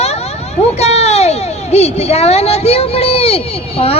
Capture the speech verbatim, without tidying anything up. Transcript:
હું કાંઈ ગીત ગાવા નથી ઉપડી, પણ.